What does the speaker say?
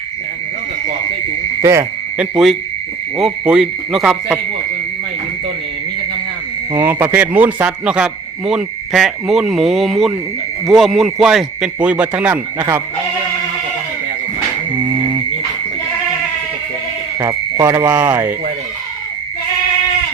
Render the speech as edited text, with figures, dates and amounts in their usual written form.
แล้วก็กรอกใส่ถุง แต่เป็นปุ๋ยโอ้ปุ๋ยเนาะครับ ใส่พวกไม้ยืนต้นนี่มีแต่งามๆนี่ อ๋อประเภทมูลสัตว์เนาะครับ มูลแพะมูลหมูมูลวัวมูลควายเป็นปุ๋ยเบิดทั้งนั้นนะครับ แล้วเรื่องมันเขาก็บ่ให้แบกออกไป อืม มีพวกขยะสกปรก ครับพอได้ว่า ป่วยเลย